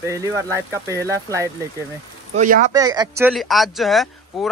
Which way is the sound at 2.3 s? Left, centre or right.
Right.